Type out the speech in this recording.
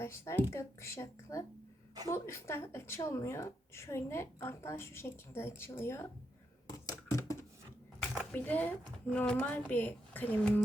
Arkadaşlar, gökkuşaklı. Bu üstten açılmıyor. Şöyle alttan şu şekilde açılıyor. Bir de normal bir kalemim.